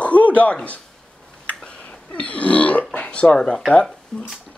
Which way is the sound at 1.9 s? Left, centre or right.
Left.